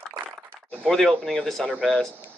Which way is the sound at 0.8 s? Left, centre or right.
Centre.